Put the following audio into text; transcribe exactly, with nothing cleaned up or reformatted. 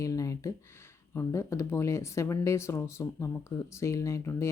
സെയിലിനായിട്ട് ഉണ്ട്. അതുപോലെ seven days റോസും നമുക്ക് സെയിലിനായിട്ടുണ്ട്.